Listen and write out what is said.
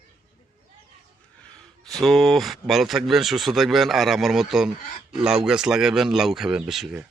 So ভালো থাকবেন, সুস্থ থাকবেন, আর আমার মতন লাউ গাছ লাগাবেন, লাউ খাবেন বেশি করে।